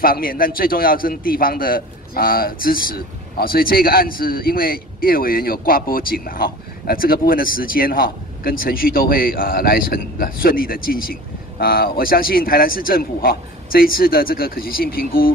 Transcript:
方面，但最重要是地方的支持啊，所以这个案子因为叶委员有挂波警了哈，这个部分的时间哈跟程序都会来很顺利的进行啊，我相信台南市政府哈这一次的这个可行性评估。